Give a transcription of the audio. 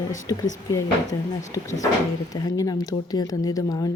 ಎಷ್ಟು ಕ್ರಿಸ್ಪಿಯಾಗಿರುತ್ತೆ ಅಂದರೆ ಅಷ್ಟು ಕ್ರಿಸ್ಪಿಯಾಗಿರುತ್ತೆ. ಹಾಗೆ ನಮ್ಮ ತೋಟದಿಂದ ತಂದಿದ್ದು ಮಾವಿನ.